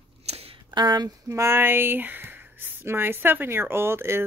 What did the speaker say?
My 7-year-old is